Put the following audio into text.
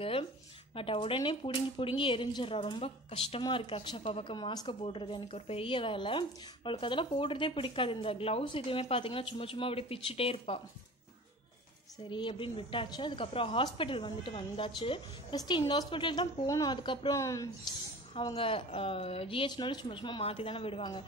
But உடனே பிடுங்கி பிடுங்கி எரிஞ்சிட்றா. ரொம்ப கஷ்டமாக இருக்குது அக்ஷா பாப்பாவுக்கு மாஸ்க்கை போடுறது. எனக்கு ஒரு பெரிய வேலை. அவளுக்கு அதெல்லாம் போடுறதே பிடிக்காது. இந்த க்ளவுஸ் இதுவுமே பார்த்தீங்கன்னா சும்மா சும்மா அப்படியே பிச்சுட்டே இருப்பாள். சரி அப்படின்னு விட்டாச்சு. அதுக்கப்புறம் ஹாஸ்பிட்டல் வந்துட்டு வந்தாச்சு. ஃபஸ்ட்டு இந்த ஹாஸ்பிட்டல் தான் போனோம். அதுக்கப்புறம் அவங்க ஜிஹெச்னாலும் சும்மா சும்மா மாற்றி தானே விடுவாங்க.